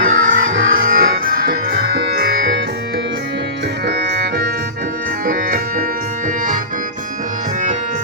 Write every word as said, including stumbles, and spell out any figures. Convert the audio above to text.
महाराष्ट्र माझा.